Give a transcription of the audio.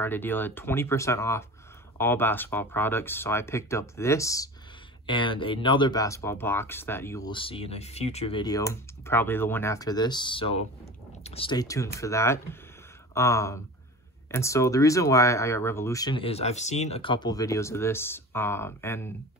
Friday deal at 20% off all basketball products. So I picked up this and another basketball box that you will see in a future video, probably the one after this. So stay tuned for that. And so the reason why I got Revolution is I've seen a couple videos of this, and